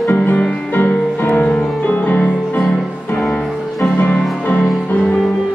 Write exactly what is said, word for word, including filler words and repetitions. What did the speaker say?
(no speech)